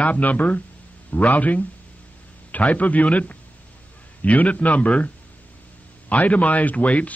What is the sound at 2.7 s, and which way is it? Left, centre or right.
A man's voice, left.